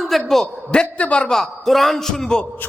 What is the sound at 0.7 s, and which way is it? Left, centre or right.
Speech, left.